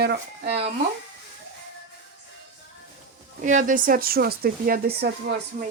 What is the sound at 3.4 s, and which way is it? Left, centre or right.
Speech, right.